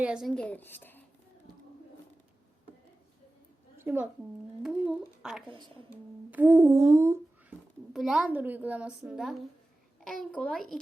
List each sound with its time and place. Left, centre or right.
0.0 s a woman's voice: centre
3.8 s a woman's voice: centre
6.3 s humming: centre
7.9 s a woman's voice: centre